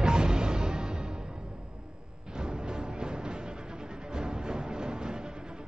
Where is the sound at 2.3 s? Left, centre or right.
Centre.